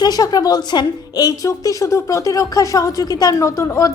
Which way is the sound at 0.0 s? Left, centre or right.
Left.